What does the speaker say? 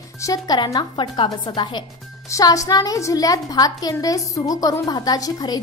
शेतकऱ्यांना फटका बसत आहे. शासनाने जिल्ह्यात भात केंद्रे सुरू करून भाताची खरेदी.